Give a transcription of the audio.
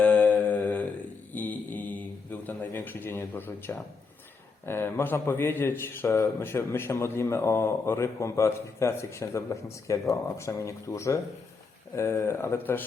I był to największy dzień jego życia. Można powiedzieć, że my się modlimy o rychłą beatyfikację księdza Blachnickiego, a przynajmniej niektórzy, ale też